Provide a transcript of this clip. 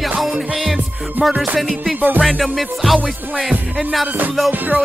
Your own hands. Murder's anything but random, it's always planned. And now there's a little girl.